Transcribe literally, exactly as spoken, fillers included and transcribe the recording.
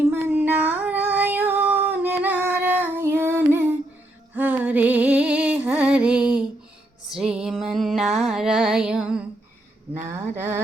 Sriman Narayana Narayan Hare Hare, Sriman Narayana Narayan.